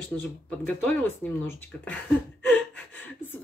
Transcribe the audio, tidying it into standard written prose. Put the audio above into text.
Конечно же, подготовилась немножечко-то.